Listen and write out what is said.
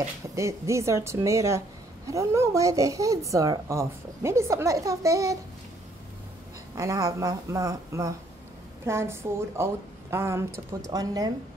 These are tomato. I don't know why the heads are off. Maybe something like off the head. And I have my plant food out to put on them.